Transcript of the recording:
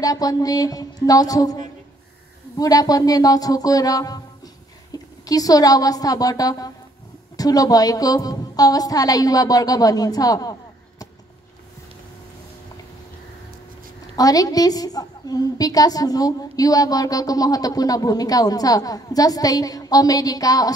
बुढापनले नछोको र किशोर अवस्थाबाट ठुलो भएको अवस्थालाई युवा वर्ग भनिन्छ। हरेक देश विकास हुनु युवा वर्गको महत्त्वपूर्ण भूमिका हुन्छ। जस्तै अमेरिका।